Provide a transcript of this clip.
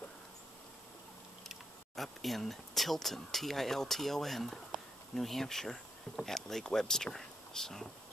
Up in Tilton, Tilton, New Hampshire, at Lake Webster. So.